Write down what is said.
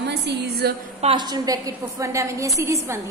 Series, Paschen, Brackett, Pfund, ایویں دیاں سیریز بندیاں۔